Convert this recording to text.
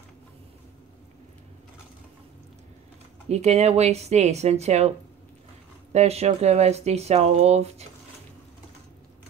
You're going to whisk this until the sugar has dissolved.